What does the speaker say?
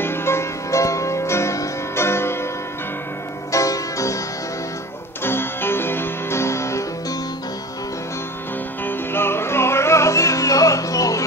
L'aurora di bianco.